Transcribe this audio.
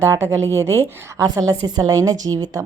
దాటగలిగేదే అసలు సిసలైన జీవితం.